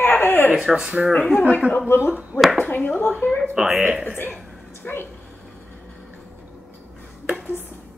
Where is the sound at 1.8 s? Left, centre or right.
Left.